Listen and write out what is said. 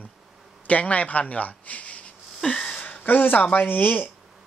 แก๊งนายพันดีกว่า ก็คือ3ใบนี้